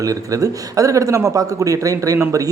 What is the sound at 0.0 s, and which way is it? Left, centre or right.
A man's voice, right.